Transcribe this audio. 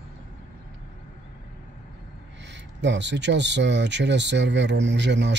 Да, сейчас через сервер он уже.